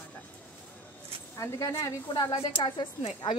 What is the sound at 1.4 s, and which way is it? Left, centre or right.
A woman's voice, left.